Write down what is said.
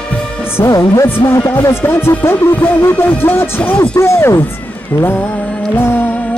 So, und jetzt macht aber das ganze Publikum mit und klatscht, auf geht's! La, la.